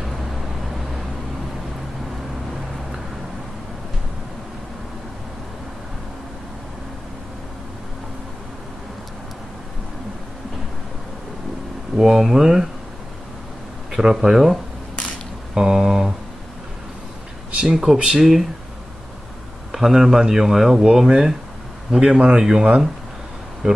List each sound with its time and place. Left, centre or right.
12.0 s speech: centre
13.9 s speech: centre
17.6 s speech: centre
19.7 s speech: centre